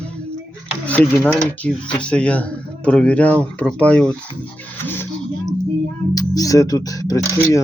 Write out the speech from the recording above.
Всі динаміки, це все я провіряв, пропаював. Все тут працює.